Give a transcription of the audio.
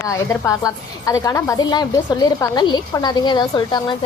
எதிர்பார்க்கலாம். அதுக்கான பதில்லாம் எப்படியோ சொல்லியிருப்பாங்க. லீக் பண்ணாதீங்க ஏதாவது சொல்லிட்டாங்கன்னு.